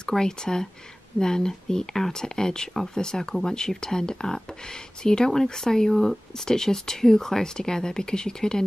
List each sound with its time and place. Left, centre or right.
0.0 s speech: centre